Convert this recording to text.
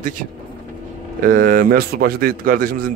Mersubaşı kardeşimizin.